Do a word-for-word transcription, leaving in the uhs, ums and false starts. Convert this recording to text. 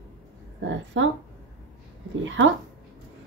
فافا مليحة.